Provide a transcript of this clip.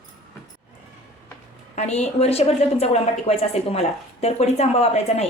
आणि वर्षभर जर तुमचा गुळांबा टिकवायचा असेल तुम्हाला तर पडीचा आंबा वापरायचा नाही.